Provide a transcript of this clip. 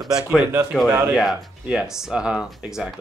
Back, you know nothing about it. Yeah, yes, uh-huh, exactly.